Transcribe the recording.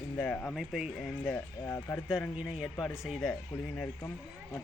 இந்த அமைப்பை, இந்த கருத்தரங்கினை ஏற்பாடு செய்த குழுவினருக்கும்.